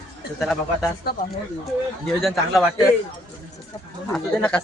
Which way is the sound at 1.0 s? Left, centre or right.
Left.